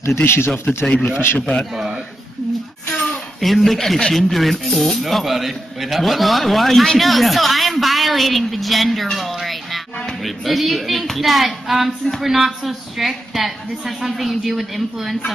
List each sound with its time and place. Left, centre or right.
0.2 s speech: left
0.8 s a man's voice: left
1.4 s a man's voice: centre
2.9 s a woman's voice: centre